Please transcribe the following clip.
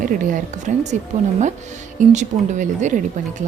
ரெடியாக இருக்குது ஃப்ரெண்ட்ஸ். இப்போது நம்ம இஞ்சி பூண்டு விழுது ரெடி பண்ணிக்கலாம்.